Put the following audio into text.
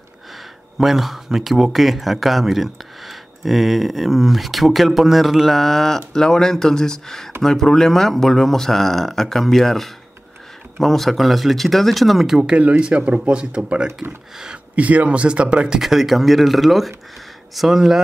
Bueno, me equivoqué acá, miren. Me equivoqué al poner la hora, entonces no hay problema. Volvemos a cambiar. Vamos a con las flechitas. De hecho no me equivoqué, lo hice a propósito para que hiciéramos esta práctica de cambiar el reloj. Son las